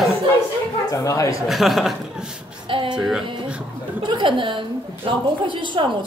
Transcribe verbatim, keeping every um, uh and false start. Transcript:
讲到害羞。欸，就可能老公会去算我。